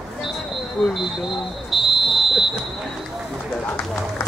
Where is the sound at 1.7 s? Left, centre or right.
Centre.